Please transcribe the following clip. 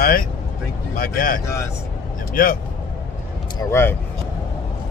Right? Thank you. My guy. Thank you guys. Yep. All right.